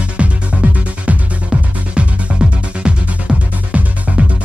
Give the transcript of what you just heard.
(no speech)